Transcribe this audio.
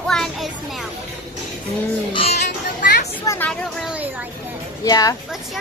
One is milk. And the last one, I don't really like it. Yeah. What's your